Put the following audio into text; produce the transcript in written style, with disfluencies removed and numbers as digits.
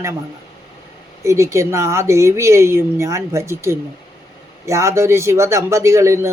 ഇരിക്കുന്ന ആ ദേവിയെയും ഞാൻ ഭജിക്കുന്നു. യാതൊരു ശിവദമ്പതികളിൽ.